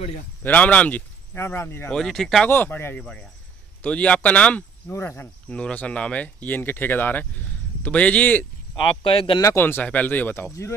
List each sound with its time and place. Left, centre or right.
0.4 s speech: left
1.3 s speech: left
1.9 s speech: centre
2.5 s speech: left
3.0 s a man's voice: centre
4.9 s speech: left
5.5 s a man's voice: centre
9.0 s speech: left
9.6 s speech: left